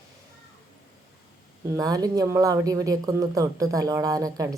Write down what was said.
എന്നാലും നമ്മൾ അവിടെ ഇവിടെയൊക്കെ ഒന്ന് തൊട്ട് തലോടാനൊക്കെ.